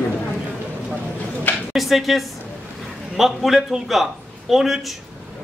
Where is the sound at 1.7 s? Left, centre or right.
Centre.